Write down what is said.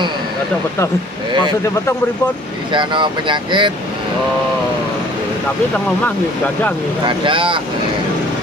Rada peteng. Maksudnya peteng pripun? Bisa ana penyakit. Oh, nggih. Tapi teng omah nggih gadah nggih. Gadah.